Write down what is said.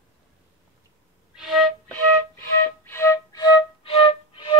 (no speech)